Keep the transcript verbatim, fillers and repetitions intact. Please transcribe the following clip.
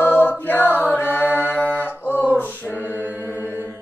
Upiorę uszy.